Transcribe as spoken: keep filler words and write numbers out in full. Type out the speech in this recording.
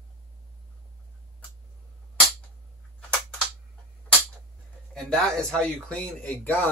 And that is how you clean a gun.